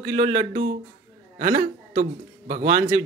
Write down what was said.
Kilo Laddu, है ना, तो भगवान से।